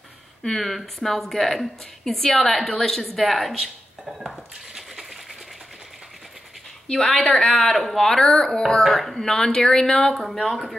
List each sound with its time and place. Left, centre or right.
0.4 s a woman's voice: centre
4.3 s dishes: centre
6.9 s speech: centre
8.1 s a sound: centre
8.6 s a woman's voice: centre
9.2 s speech: centre